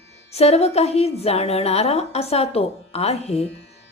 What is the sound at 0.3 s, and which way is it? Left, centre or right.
A woman's voice, left.